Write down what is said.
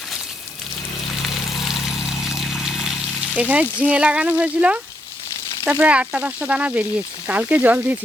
এখানে ঝিঙে লাগানো হয়েছিল, তারপরে 8টা 10টা দানা বেরিয়েছে। কালকে জল দিয়েছি।